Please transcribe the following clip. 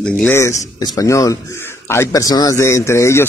De inglés, español. Hay personas de entre ellos.